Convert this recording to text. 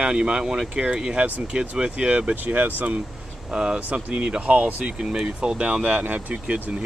You might want to carry, you have some kids with you, but you have some something you need to haul, so you can maybe fold down that and have two kids in here.